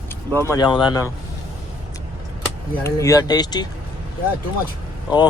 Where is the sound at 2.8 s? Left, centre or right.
Centre.